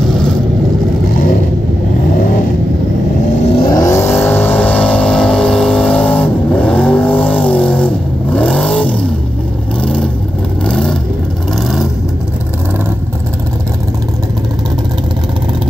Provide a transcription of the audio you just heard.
(no speech)